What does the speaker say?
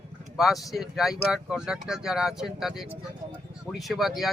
বাসের driver, conductor যারা আছেন তাদের পরিষেবা দেওয়া।